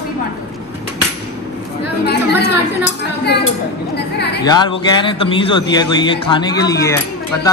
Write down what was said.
यार वो कह रहे हैं तमीज़ होती है कोई, ये खाने के लिए है, पता।